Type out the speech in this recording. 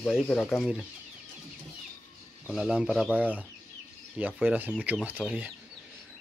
Ahí, pero acá miren, con la lámpara apagada. Y afuera hace mucho más todavía.